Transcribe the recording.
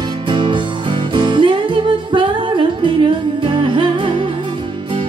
내 님은 바람이련가.